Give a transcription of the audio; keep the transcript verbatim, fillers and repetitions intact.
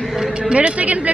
मेरो second plate.